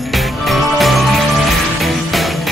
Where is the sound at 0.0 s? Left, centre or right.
Centre.